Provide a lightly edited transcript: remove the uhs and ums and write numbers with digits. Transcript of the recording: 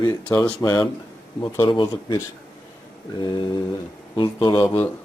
Çalışmayan, motoru bozuk bir buzdolabı.